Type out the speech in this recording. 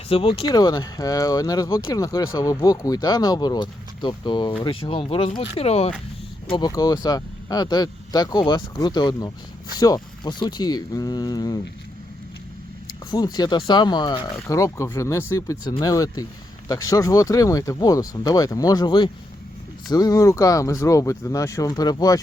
Заблокироване, не розблокироване колесо ви блокуєте, а наоборот. Тобто рычагом ви розблокували оба колеса, а так у вас круте одно. Все, по суті, функція та сама, коробка вже не сипеться, не летить. Так що ж ви отримуєте бонусом? Давайте, може, ви своїми руками зробите, на що вам переплачувати.